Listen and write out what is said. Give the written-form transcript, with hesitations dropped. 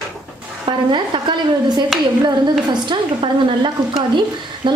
பாருங்கள், தக்காளி விழுது சேர்த்து எவ்வளோ இருந்தது ஃபஸ்ட்டு. இப்போ பாருங்கள், நல்லா குக் ஆகி நல்லா